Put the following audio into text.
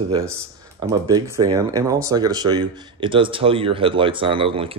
This. I'm a big fan, and also I got to show you, it does tell you your headlights on. Not only can